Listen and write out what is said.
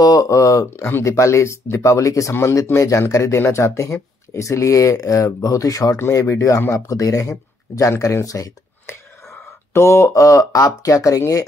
हम दीपावली के संबंधित में जानकारी देना चाहते हैं, इसीलिए बहुत ही शॉर्ट में ये वीडियो हम आपको दे रहे हैं जानकारियों सहित। तो आप क्या करेंगे,